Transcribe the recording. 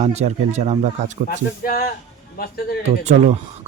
আনছি আর ফেলছি, আর আমরা কাজ করছি। তো চলো।